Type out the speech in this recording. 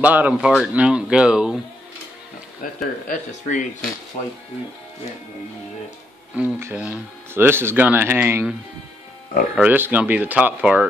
Bottom part don't go. That's a 3/8 inch plate. We ain't gonna use it. Okay. So this is gonna hang, or this is gonna be the top part.